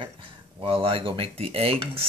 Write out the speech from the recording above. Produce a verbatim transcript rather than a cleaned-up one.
While I go make the eggs.